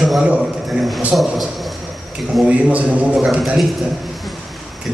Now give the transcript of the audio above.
Valor que tenemos nosotros, que como vivimos en un mundo capitalista, que